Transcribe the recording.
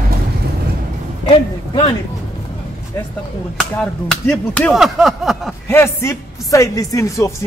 É mecânico. Es ta kuri karu di un tipu tiu. Es si sai li sin si ofisina.